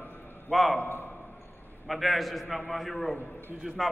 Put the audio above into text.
Wow. My dad's just not my hero. He's just not.